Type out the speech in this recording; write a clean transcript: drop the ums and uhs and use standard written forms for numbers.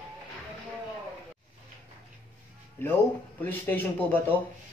Hello? Police station po ba to?